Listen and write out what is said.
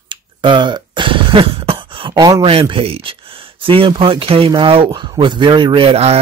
On Rampage, CM Punk came out with very red eyes.